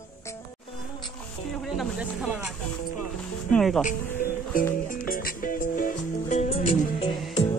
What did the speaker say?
Iko.